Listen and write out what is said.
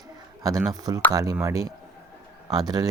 ಅದನ್ನು ಫುಲ್ ಖಾಲಿ ಮಾಡಿ ಅದರಲ್ಲಿ.